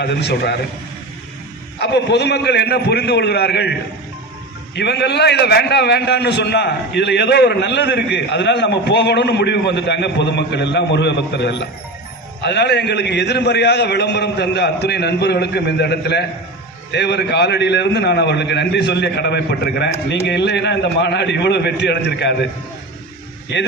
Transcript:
சொல்றாரு. அப்போ பொதுமக்கள் என்ன புரிந்து கொள்கிறார்கள்? இவங்கெல்லாம் இதை வேண்டாம் வேண்டாம்னு சொன்னா இதுல ஏதோ ஒரு நல்லது இருக்கு, அதனால நம்ம போகணும்னு முடிவுக்கு வந்துட்டாங்க பொதுமக்கள் எல்லாம், முருக பக்தர்கள் எல்லாம். அதனால எங்களுக்கு எதிர்மறையாக விளம்பரம் தந்த அத்துணை நண்பர்களுக்கும் இந்த இடத்துல தேவர் காலடியிலிருந்து நான் அவர்களுக்கு நன்றி சொல்லிய கடமைப்பட்டிருக்கிறேன். நீங்க இல்லைன்னா இந்த மாநாடு இவ்வளவு வெற்றி அடைஞ்சிருக்காது.